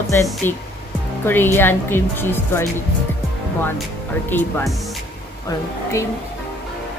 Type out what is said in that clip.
Authentic Korean cream cheese garlic bun or K-bun or cream.